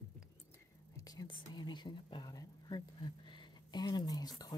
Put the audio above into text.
I can't say anything about it. I've heard the anime is quite.